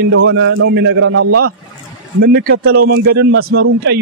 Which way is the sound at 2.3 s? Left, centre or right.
Right.